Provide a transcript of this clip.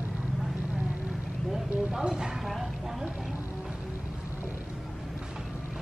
Chiều tối ăn mà cho nước cho nó.